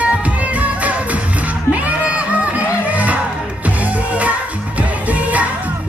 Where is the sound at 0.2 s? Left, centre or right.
Right.